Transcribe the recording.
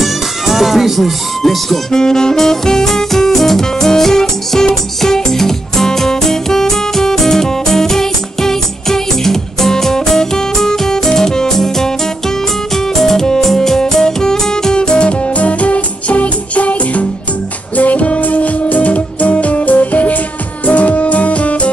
The business. Let's go.